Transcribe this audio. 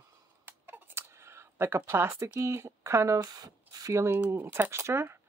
Like a plasticky kind of feeling texture.